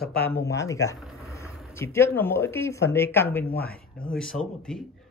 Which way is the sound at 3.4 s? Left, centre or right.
Left.